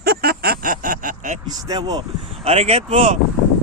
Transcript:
İşte bu. Hareket bu.